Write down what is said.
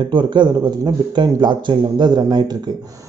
Network. அது வந்து பார்த்திங்கன்னா பிட்காயின் பிளாக் செயினில் வந்து அது ரன் ஆகிட்டு இருக்கு.